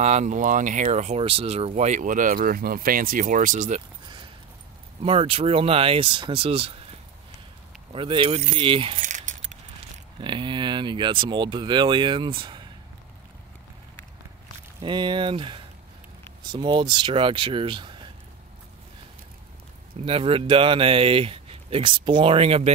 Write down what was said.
Long hair horses or white whatever, fancy horses that march real nice. This is where they would be. And you got some old pavilions and some old structures. Never done a exploring.